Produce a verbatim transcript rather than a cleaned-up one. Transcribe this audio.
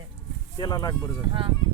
त्याला लाखभर जाते. हा.